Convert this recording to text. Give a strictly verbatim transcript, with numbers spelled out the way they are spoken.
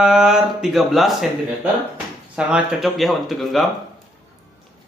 tiga belas sentimeter, sangat cocok ya untuk genggam.